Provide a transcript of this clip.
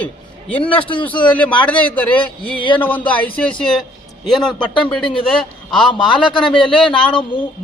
ಇನ್ನಷ್ಟು ದಿವಸದಲ್ಲಿ ಮಾಡದೇ ಇದ್ದರೆ ಈ ಏನು ಒಂದು ICICI ಏನೊಂದು ಪಟ್ಟಂ ಬಿಲ್ಡಿಂಗ್ ಇದೆ, ಆ ಮಾಲಕನ ಮೇಲೆ ನಾನು.